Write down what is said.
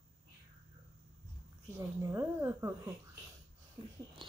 She's like, no.